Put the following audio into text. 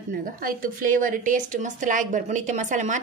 ಆಯ್ತು flavour taste ಮಸ್ತ್ ಲಾಯ್ಕ್ ಬರ್ಪುಂಡು. ಇತ್ತೆ ಮಸಾಲೆ.